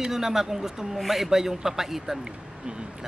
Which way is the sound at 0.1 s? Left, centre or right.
Centre.